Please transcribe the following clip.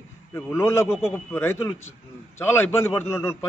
లోన్లకు ఒక్కొక్క రైతులు చాలా ఇబ్బంది పడుతున్నటువంటి.